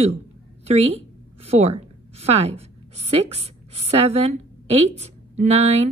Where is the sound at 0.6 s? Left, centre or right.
Right.